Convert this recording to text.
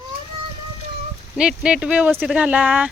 नीट नीट व्यवस्थित घाला.